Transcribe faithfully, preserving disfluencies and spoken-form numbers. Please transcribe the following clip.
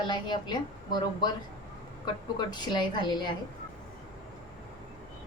ही आपल्या बरोबर cut to cut शिलाई झालेली आहे.